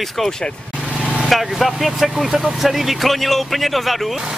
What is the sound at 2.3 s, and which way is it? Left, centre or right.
Speech, centre.